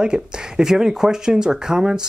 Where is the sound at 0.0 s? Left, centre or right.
Centre.